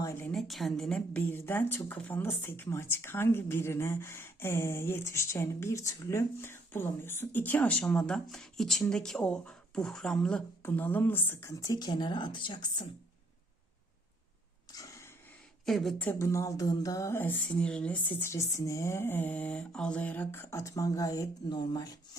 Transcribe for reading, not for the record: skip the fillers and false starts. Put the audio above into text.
Ailene, kendine birden çok kafanda sekme açık. Hangi birine yetişeceğini bir türlü bulamıyorsun. İki aşamada içindeki o buhramlı, bunalımlı sıkıntıyı kenara atacaksın. Elbette bunaldığında sinirini, stresini ağlayarak atman gayet normal.